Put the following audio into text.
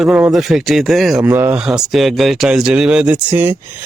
আমাদের ফ্যাক্টরিতে আমরা আজকে এক গাড়ি টাইলস ডেলিভারি দিচ্ছি।